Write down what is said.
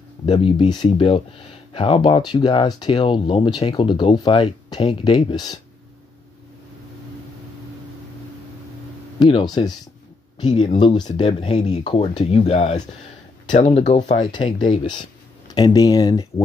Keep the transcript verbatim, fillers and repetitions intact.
W B C belt. How about you guys tell Lomachenko to go fight Tank Davis? You know, since he didn't lose to Devin Haney, according to you guys, tell him to go fight Tank Davis. And then